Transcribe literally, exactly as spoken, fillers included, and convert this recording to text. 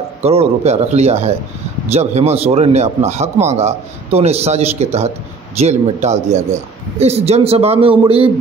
करोड़ रुपया रख लिया है। जब हेमंत सोरेन ने अपना हक मांगा तो उन्हें साजिश के तहत जेल में डाल दिया गया। इस जनसभा में उमड़ी।